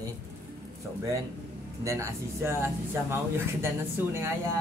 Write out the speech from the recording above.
Sok ben nen Azizah, Azizah mau ya kita nesu ning ayah.